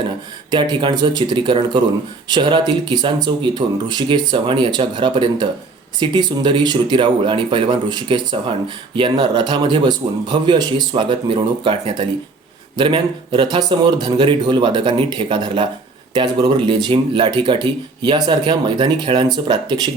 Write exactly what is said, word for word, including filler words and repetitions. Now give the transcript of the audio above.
त्या ठिकाणचं चित्रीकरण करून शहरातील किसान चौक इथून ऋषिकेश चव्हाण याच्या घरापर्यंत सिटी सुंदरी श्रुती राऊळ आणि पैलवान ऋषिकेश चव्हाण यांना रथामध्ये बसवून भव्य अशी स्वागत मिरवणूक काढण्यात आली. दरम्यान रथासमोर धनगरी ढोल वादकांनी ठेका धरला. त्याचबरोबर लेझिम, लाठीकाठी यासारख्या मैदानी खेळांचं प्रात्यक्षिक.